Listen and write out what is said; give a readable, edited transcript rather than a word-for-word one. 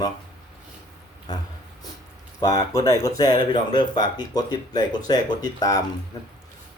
เนาะ ฝากกดไลค์กดแชร์นะพี่น้องเด้อ ฝากกดไลค์กดแชร์กดติดตาม